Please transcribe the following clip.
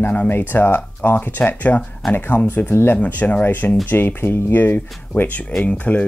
Nanometer architecture, and it comes with 11th generation GPU, which includes